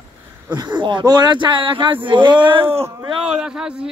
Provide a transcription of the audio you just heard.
Oh, that counts as a hit. Yo, that counts as a hit.